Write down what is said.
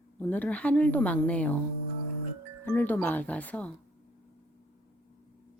오늘은 하늘도 맑네요. 하늘도 맑아서.